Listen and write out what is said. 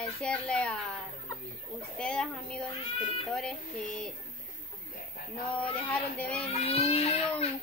Agradecerle a ustedes, amigos suscriptores, que no dejaron de ver ni un